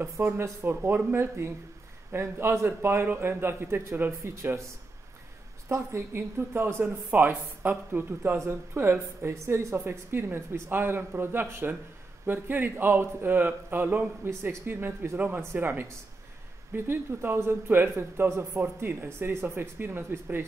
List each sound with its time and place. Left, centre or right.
0.0 s a man's voice: right
5.7 s a man's voice: right